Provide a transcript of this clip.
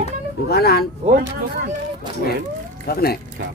Di kanan. Oh. Gak kena. Gak kena.